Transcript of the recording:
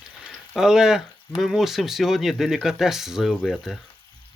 Але ми мусимо сьогодні делікатес зробити.